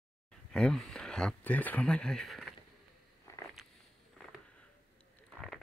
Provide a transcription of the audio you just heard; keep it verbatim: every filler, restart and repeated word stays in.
Ayun, update for my life.